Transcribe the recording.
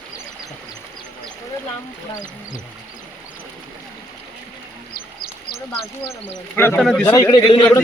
जरा इकडे इकडे.